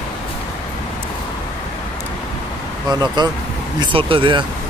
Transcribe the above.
Manaqa uy sotadigan.